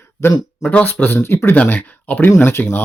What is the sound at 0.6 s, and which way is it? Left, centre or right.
Speech, left.